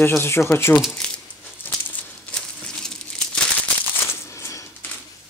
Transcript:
Я сейчас еще хочу.